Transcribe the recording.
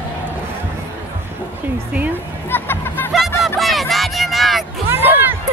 Can you see him? Football players on your mark!